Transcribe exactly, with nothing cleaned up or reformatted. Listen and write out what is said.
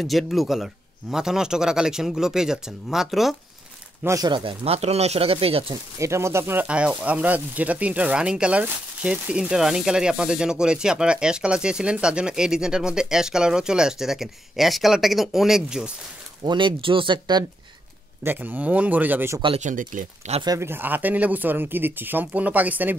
Jet blue colour, মাথা নষ্ট করা কালেকশনগুলো পেয়ে যাচ্ছেন মাত্র নয়শো টাকায়, মাত্র নয়শো টাকায় পেয়ে যাচ্ছেন। এটার মধ্যে আপনারা আমরা যেটা তিনটা রানিং কালার, সে তিনটা রানিং কালারই আপনাদের জন্য করেছি। আপনারা অ্যাশ কালার চেয়েছিলেন, তার জন্য এই ডিজাইনটার মধ্যে অ্যাশ কালারও চলে আসছে। দেখেন অ্যাশ কালারটা কিন্তু অনেক জোস, অনেক জোস একটা, দেখেন মন ভরে যাবে এসব কালেকশন দেখলে। আর ফ্যাব্রিক হাতে নিলে বুঝতে পারবেন কী দিচ্ছি, সম্পূর্ণ পাকিস্তানি।